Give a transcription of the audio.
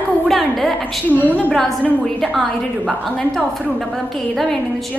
കൂടാണ്ട് ആക്ച്വലി 3 ബ്രാസിനും കൂടിയിട്ട് 1000 രൂപ അങ്ങനത്തെ ഓഫറും ഉണ്ട്. അപ്പോൾ നമുക്ക് ഏതാ വേണ്ടതെന്ന് വെച്ച് കഴിഞ്ഞാൽ.